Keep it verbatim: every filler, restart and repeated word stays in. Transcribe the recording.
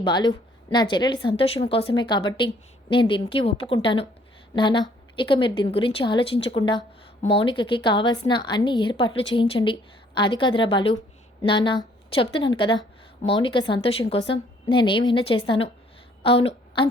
బాలు, నా చెల్లెలి సంతోషం కోసమే కాబట్టి నేను దీనికి ఒప్పుకుంటాను. నానా, ఇక మీరు దీని గురించి ఆలోచించకుండా మౌనికకి కావాల్సిన అన్ని ఏర్పాట్లు చేయించండి. అది కాదురా బాలు. నానా, చెప్తున్నాను కదా, మౌనిక సంతోషం కోసం నేనేమైనా చేస్తాను. అవును అని.